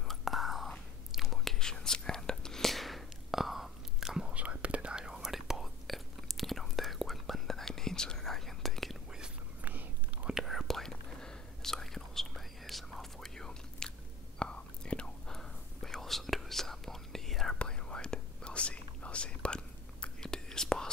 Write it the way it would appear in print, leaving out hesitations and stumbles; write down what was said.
Um, locations, and um, I'm also happy that I already bought, you know, the equipment that I need so that I can take it with me on the airplane, so I can also make ASMR for you. Um, you know, may also do some on the airplane, right? We'll see, we'll see, but it is possible.